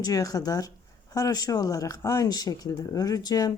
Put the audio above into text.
Kadar haroşa olarak aynı şekilde öreceğim.